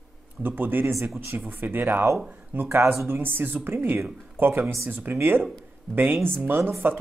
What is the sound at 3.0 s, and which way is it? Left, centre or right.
Speech, right.